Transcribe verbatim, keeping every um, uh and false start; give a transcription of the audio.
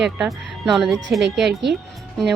একটা ননদের ছেলেকে আর কি।